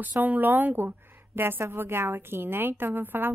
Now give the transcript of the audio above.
O som longo dessa vogal aqui, né? Então, vamos falar.